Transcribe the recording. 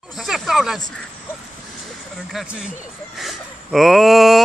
Sit down, lads! I don't catch in. Oh.